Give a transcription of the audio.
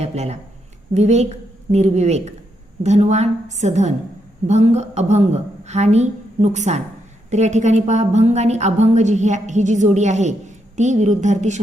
आपल्याला. विवेक निर्विवेक, धनवान सधन, भंग अभंग, हानी नुकसान. तर या ठिकाणी पहा, भंग आणि अभंग ही जी जोडी आहे ती विरुद्धार्थी.